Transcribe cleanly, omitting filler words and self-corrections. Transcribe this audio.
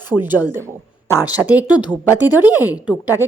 ফুল জল দেবো, তার সাথে একটু ধূপবাতি ধরিয়ে টুকটাক।